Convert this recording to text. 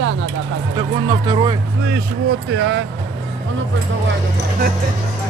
Надо, оказывается. Так он на второй. Слышь, вот ты, а. А ну давай, давай.